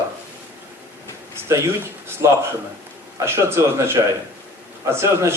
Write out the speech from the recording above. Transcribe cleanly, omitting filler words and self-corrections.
Стають слабшими. А що це означає? А це означає,